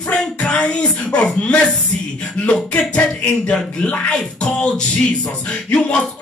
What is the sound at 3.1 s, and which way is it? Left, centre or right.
Music, centre.